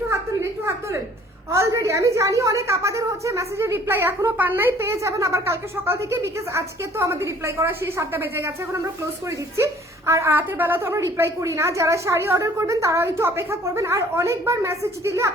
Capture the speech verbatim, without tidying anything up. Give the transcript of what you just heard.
একটু হাত তোলেন, একটু হাত তোলেন। অলরেডি আমি জানি অনেক আপাদের হচ্ছে মেসেজের রিপ্লাই এখনো পান নাই, পেয়ে যাবেন আবার কালকে সকাল থেকে, because আজকে তো আমাদের রিপ্লাই করা শেষ, সাতটা বেজে গেছে, এখন আমরা ক্লোজ করে দিচ্ছি। আর রাতের বেলা তো আমরা রিপ্লাই করি না। যারা শাড়ি অর্ডার করবেন তারা একটু অপেক্ষা করবেন, আর অনেকবার মেসেজ দিলে।